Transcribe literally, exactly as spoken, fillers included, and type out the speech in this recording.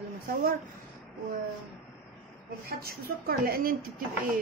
ما أصور. و ما بتحطش فيه سكر لأن انت بتبقي.